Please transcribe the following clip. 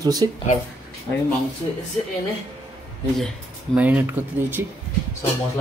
রসিক। আর আমি মাংস এসে এনে এই যে ম্যারিনেট করতে দিয়েছি, সব মশলা।